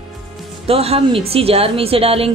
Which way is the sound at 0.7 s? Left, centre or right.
Right.